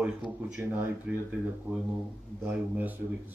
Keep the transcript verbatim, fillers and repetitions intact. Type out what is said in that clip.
Ukućana i prijatelja koji mu daju meso ili ih.